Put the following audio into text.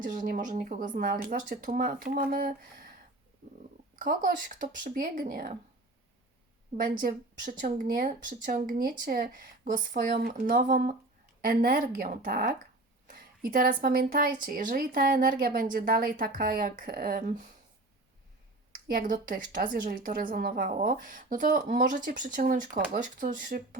Że nie może nikogo znaleźć. Zobaczcie, tu mamy kogoś, kto przybiegnie. Przyciągniecie go swoją nową energią, tak? I teraz pamiętajcie, jeżeli ta energia będzie dalej taka jak dotychczas, jeżeli to rezonowało, no to możecie przyciągnąć kogoś, kto się